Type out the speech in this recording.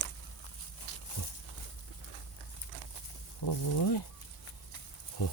โอ้ย